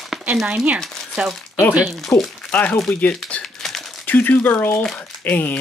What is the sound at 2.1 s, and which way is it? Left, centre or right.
Speech, left.